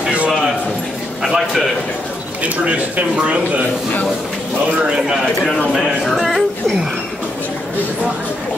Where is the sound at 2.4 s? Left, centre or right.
Right.